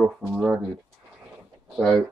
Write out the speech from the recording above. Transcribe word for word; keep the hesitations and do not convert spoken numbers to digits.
Rough and ragged. So.